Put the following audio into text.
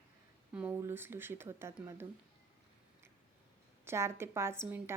मऊ लुसलुशीत होतात मधून. 4 ते 5 मिनटं.